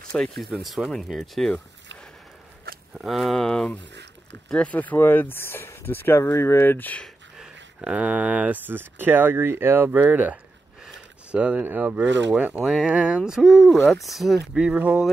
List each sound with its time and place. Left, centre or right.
0.0 s a sound: centre
0.4 s speech: centre
3.1 s speech: centre
3.3 s speech: centre; by 6.9 s left
7.3 s speech: centre; by 9.8 s right
9.8 s speech: right
12.6 s speech: centre
14.8 s speech: right